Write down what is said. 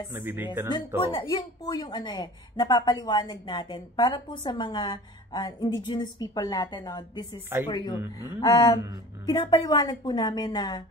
Nagbibigay ka ng Dun po, yun po yung ano eh, napapaliwanag natin para po sa mga indigenous people natin, no, this is for you. Pinapaliwanag po namin na